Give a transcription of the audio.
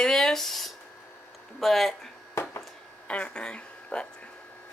This, but I don't know, but.